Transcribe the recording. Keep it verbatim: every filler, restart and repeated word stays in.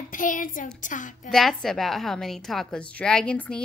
Pants of tacos. That's about how many tacos dragons need.